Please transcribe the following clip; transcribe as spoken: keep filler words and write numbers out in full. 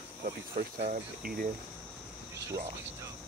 Puppy's first time eating raw.